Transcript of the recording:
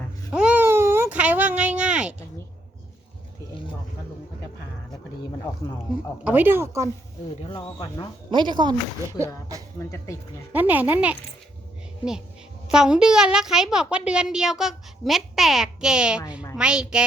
ใครว่าง่าย แต่นี้ที่เองบอกก็ลุงก็จะผ่าแล้วพอดีมันออกหน่อออก ๆ เอาไว้ดอกก่อน เออเดี๋ยวรอก่อนเนาะ ไว้เดี๋ยวก่อน เดี๋ยวเผื่อมันจะติดไง นั่นแน่นั่นแน่เนี่ย2 เดือนแล้วใครบอกว่าเดือนเดียวก็เม็ดแตกแก่ ไม่ ไม่แก่